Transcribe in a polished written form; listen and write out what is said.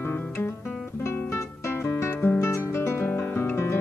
(no speech)